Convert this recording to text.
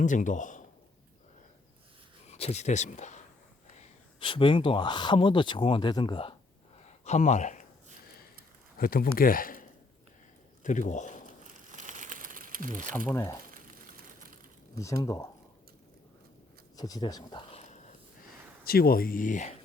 정도 채취됐습니다. 수백 년 동안 한 번도 제공 안 되던 거 한 말 어떤 분께 드리고 이 3분의 2 정도 채취됐습니다. 지고 이.